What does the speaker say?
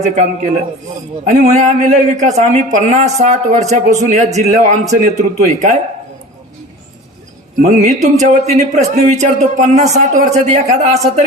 काम केलं आणि म्हणे आम्ही लय विकास, आम्ही 50-60 वर्षापासून या जिल्ह्यावर आमचं नेतृत्व आहे. काय मग मी तुमच्या वतीने प्रश्न विचारतो, 50-60 वर्षात एखादा असा तरी.